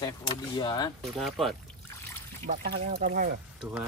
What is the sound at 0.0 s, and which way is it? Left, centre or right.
Speech, centre.